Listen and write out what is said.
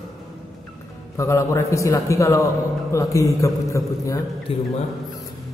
Bakal aku revisi lagi kalau lagi gabut-gabutnya di rumah.